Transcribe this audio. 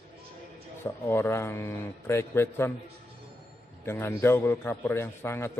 Seorang Craig Watson dengan double cover yang sangat.